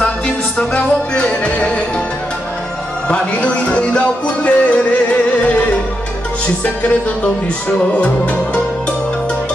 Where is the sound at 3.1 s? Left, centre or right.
Left.